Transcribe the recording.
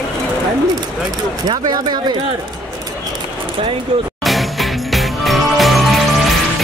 Thank you. यहाँ पे, यहाँ पे, यहाँ पे। Thank you.